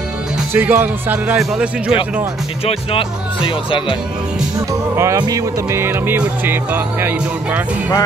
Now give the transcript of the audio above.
See you guys on Saturday, but let's enjoy tonight. Enjoy tonight. We'll see you on Saturday. All right, I'm here with the man. I'm here with Champa. How you doing, bro? Bro,